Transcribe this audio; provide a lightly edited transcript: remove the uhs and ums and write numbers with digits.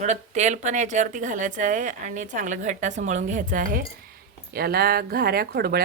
थोडं तेल पण याच्यावरती घालायचं आहे आणि चांगलं घट्ट असं मळून घ्यायचं आहे. याला घाऱ्या खोडबळ्या.